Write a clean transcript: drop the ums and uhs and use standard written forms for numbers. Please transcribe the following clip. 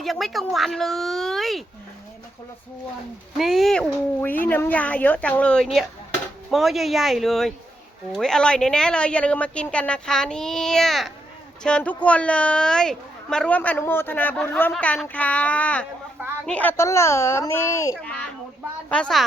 ยังไม่กลางวันเลย มันคนละส่วน นี่อุ้ยน้ำยาเยอะจังเลยเนี่ยหม้อใหญ่ ๆ เลยโอ้ยอร่อยแน่ๆเลย อย่าลืมมากินกันนะคะเนี่ย เชิญทุกคนเลย มาร่วมอนุโมทนาบุญร่วมกันค่ะ นี่อาต้นเหลิมนี่ ภาษา